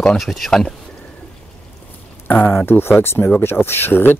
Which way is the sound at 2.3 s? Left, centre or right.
Left.